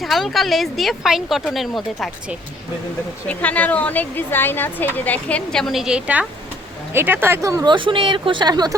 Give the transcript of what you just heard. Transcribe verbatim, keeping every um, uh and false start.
হালকা লেস দিয়ে ফাইন কটনের মধ্যে থাকছে। এখানে আরো অনেক ডিজাইন আছে, এই যে দেখেন, যেমন এই যে এটা, এটা তো একদম রসুনের খোসার মতো।